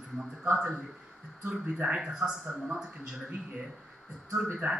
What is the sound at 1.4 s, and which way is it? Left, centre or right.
Speech, right.